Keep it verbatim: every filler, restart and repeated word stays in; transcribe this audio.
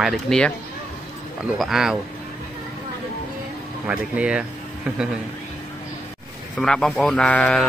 ដូចគ្នាគាត់លក់ខោអាវខ្មែរដូចគ្នាសម្រាប់បងប្អូនដែល។